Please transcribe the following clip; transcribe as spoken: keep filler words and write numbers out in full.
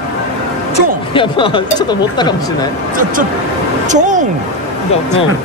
チョン。いや、まあちょっと持ったかもしれない。ちょちょチョン。うん。